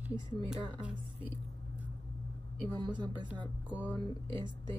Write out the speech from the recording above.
Y se mira así. Y vamos a empezar con este.